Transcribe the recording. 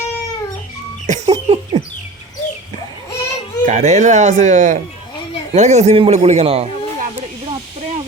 കരയിലെ. നിനക്ക് സ്വിമ്മിംഗ് പൂളിൽ കുളിക്കണോ? ഇവിടെ അത്രയും.